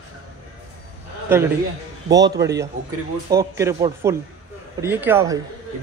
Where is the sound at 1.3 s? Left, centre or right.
Centre.